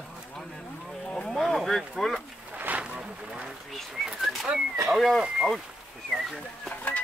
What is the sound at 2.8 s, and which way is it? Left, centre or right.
Speech, centre.